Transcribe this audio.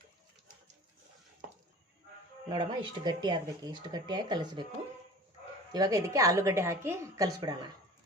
ನೋಡಮ್ಮ, ಇಷ್ಟು ಗಟ್ಟಿ ಆಗಬೇಕು, ಇಷ್ಟು ಗಟ್ಟಿಯಾಗಿ ಕಲಿಸ್ಬೇಕು. ಇವಾಗ ಇದಕ್ಕೆ ಆಲೂಗಡ್ಡೆ ಹಾಕಿ ಕಲಿಸ್ಬಿಡೋಣ.